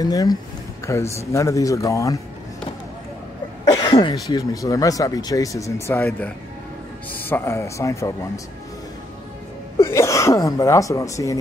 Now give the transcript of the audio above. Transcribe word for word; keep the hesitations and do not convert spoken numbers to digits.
In them, because none of these are gone. Excuse me. So there must not be chases inside the uh, Seinfeld ones. But I also don't see any.